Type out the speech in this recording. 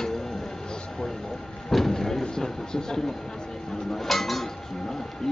San Francisco.